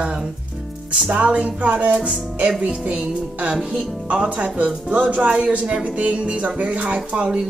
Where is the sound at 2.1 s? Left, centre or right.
Right.